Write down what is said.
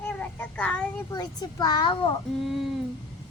மட்டும் காஞ்சி போச்சு பாவம். ம்.